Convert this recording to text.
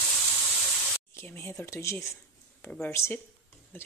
I kemi hedhur të gjithë përbërësit.